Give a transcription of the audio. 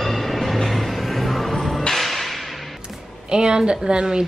And then we